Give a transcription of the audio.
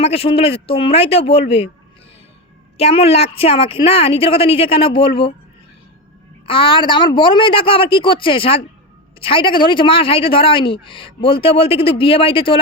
আমাকে সুন্দর লাগছে, তোমরাই তো বলবে কেমন লাগছে আমাকে, না নিজের কথা নিজে কেন বলবো। আর আমার বড় মেয়ে দেখো আবার কী করছে, শাড়িটাকে ধরেছে, মা শাড়িটা ধরা হয়নি বলতে বলতে কিন্তু বিয়ে বাড়িতে চলে।